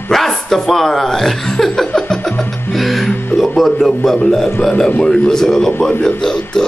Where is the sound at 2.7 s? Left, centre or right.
Centre.